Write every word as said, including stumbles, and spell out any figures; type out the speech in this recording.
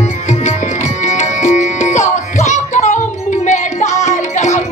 सौ सौ को मुंह में डाल।